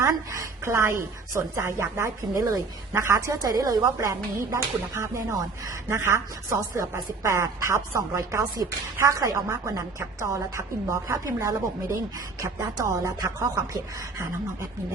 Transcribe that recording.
นั้นใครสนใจอยากได้พิมพ์ได้เลยนะคะ เชื่อใจได้เลยว่าแบรนด์นี้ได้คุณภาพแน่นอนนะคะสอเสือ 88/290 ถ้าใครเอามากกว่านั้นแคปจอแล้วทัก inbox ถ้าพิมพ์แล้วระบบไม่เด้งแคปหน้าจอแล้วทักข้อความเพจหาน้องๆแอดมิน